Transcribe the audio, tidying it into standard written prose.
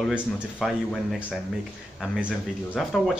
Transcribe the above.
Always notify you when next I make amazing videos. After watching.